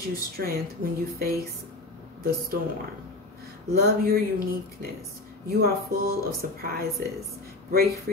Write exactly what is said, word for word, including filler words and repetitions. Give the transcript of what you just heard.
You strength when you face the storm. Love your uniqueness. You are full of surprises. Break free.